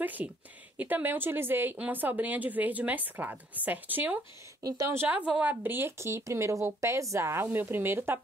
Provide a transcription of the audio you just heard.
Aqui. E também utilizei uma sobrinha de verde mesclado, certinho? Então, já vou abrir aqui, primeiro eu vou pesar o meu primeiro.